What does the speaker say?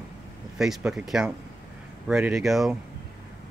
The Facebook account ready to go.